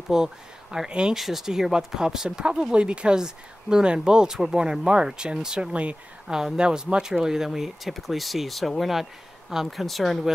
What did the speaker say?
People are anxious to hear about the pups, and probably because Luna and Boltz were born in March, and certainly that was much earlier than we typically see. So we're not concerned with.